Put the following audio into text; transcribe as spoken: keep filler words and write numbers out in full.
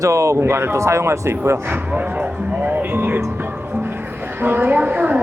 공간을 또 사용할 수 있고요.